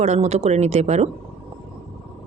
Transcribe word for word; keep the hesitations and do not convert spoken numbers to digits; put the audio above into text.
বড়ার মতো করে নিতে পারো।